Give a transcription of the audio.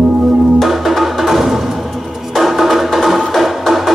(no speech)